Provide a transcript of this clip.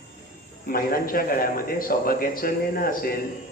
महिलांच्या गळ्यामध्ये सौभाग्याचं लेणं असेल.